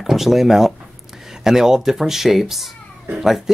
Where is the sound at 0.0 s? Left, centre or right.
Centre.